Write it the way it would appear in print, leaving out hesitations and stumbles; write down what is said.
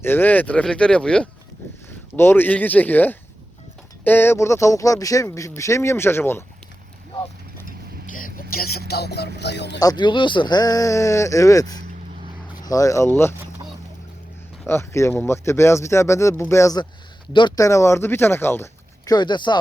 Evet, reflektör yapıyor. Doğru, ilgi çekiyor. Burada tavuklar bir şey mi yemiş acaba onu? Yok. Kesip tavuklar burada yolluyor. At yoluyorsun. He, evet. Hay Allah. Ah kıyamam. Bak de beyaz bir tane, bende de bu beyazda dört tane vardı, bir tane kaldı. Köyde sağ.